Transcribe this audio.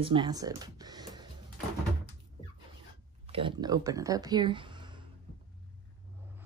Is massive. Go ahead and open it up here.